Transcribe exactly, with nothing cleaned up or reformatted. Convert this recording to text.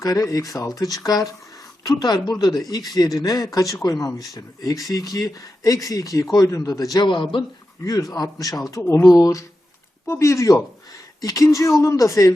Kare eksi altı çıkar. Tutar burada da x yerine kaçı koymam istiyorum? Eksi ikiyi. Eksi ikiyi koyduğumda da cevabın yüz altmış altı olur. Bu bir yol. İkinci yolun da sevgili